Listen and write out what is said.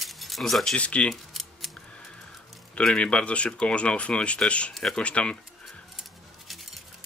Zaciski, którymi bardzo szybko można usunąć też jakąś tam.